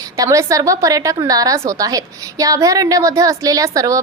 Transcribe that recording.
त्यामुळे सर्व पर्यटक नाराज होत आहेत. या अभयारण्यामध्ये असलेल्या सर्व